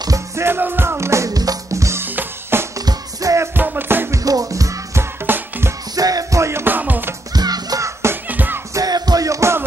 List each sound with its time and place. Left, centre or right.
0.4 s music: right
1.3 s music: right
2.0 s drum kit: right
2.8 s music: right
3.5 s music: right
4.1 s music: right
5.2 s music: right
5.9 s music: right
6.4 s music: right
7.3 s music: right
7.8 s music: right
8.3 s music: right
8.7 s music: right